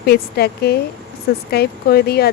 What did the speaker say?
পেজটাকে সাবস্ক্রাইব করে দিও।